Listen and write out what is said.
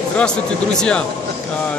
Здравствуйте, друзья!